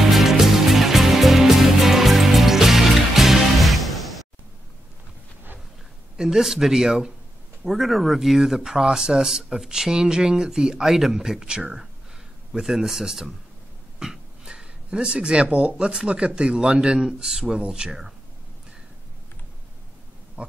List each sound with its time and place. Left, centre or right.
0.0 s music: centre
6.1 s speech: centre
13.9 s a sound: centre
15.4 s speech: centre
20.4 s pig: right